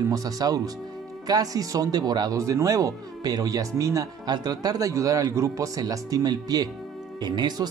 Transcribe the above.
Mosasaurus. Casi son devorados de nuevo, pero Yasmina, al tratar de ayudar al grupo, se lastima el pie. En eso